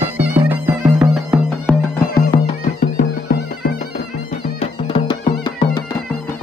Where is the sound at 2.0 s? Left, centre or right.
Left.